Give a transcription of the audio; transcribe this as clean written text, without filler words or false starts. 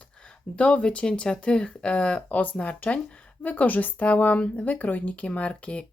Do wycięcia tych oznaczeń wykorzystałam wykrojniki marki.